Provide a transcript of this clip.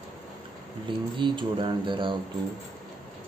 લિંગી જોડાણ ધરાવતું.